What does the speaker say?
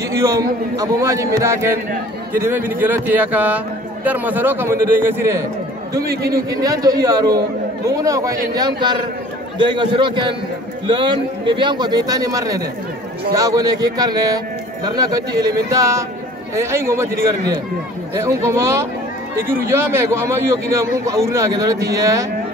Iyom abu maji midaken kidime bin geloti yaka dar masaro kamun de ngasire dumi kinu kindianto iyaro munguna ko injam kar de ngasiro ken lon mi bian ko bitani marne de ya gone ki karne darna kati elementa e ay ngoma tidigarne e un ko mo igiru jame go ama iyo kinam un ko aurna ge dorti ye.